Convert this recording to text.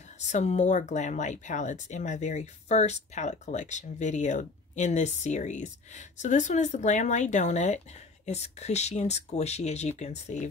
Some more Glamlite palettes in my very first palette collection video in this series. So this one is the Glamlite Donut. It's cushy and squishy, as you can see.